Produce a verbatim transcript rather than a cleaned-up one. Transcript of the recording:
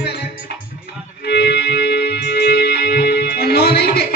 पहले। और नौ नहीं के।